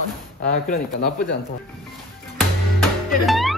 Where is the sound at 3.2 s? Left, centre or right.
Centre.